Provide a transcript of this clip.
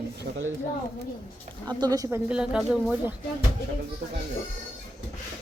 সকালে। আর তো বেশি পানি দিলে গাজর মরে। সকালে তো পানি।